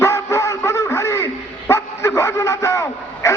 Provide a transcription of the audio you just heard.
বোয়াল পটুয়াখালী ঘটনাটাও।